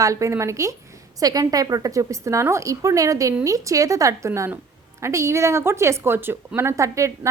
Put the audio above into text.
కాలిపోయింది మనకి. Second type రొట్టె చూపిస్తున్నాను. ఇప్పుడు నేను దీన్ని చేత తట్టుతున్నాను. అంటే ఈ విధంగా కూడా చేసుకోవచ్చు. మనం తట్టే.